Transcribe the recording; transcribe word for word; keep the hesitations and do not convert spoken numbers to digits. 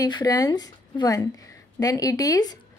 Difference one, then it is.